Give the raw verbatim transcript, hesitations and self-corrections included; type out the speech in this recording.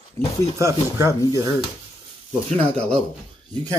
You fat piece of crap and you get hurt. Look, you're not at that level. You can't.